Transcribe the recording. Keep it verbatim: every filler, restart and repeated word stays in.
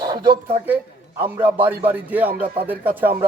সুযোগ থাকে, আমরা বাড়ি বাড়ি যেয়ে আমরা তাদের কাছে আমরা।